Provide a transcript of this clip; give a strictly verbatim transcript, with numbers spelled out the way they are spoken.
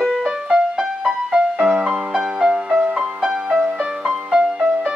(no speech)